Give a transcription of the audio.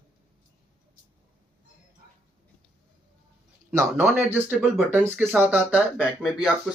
Now non adjustable buttons के साथ आता है। बैक में भी आपको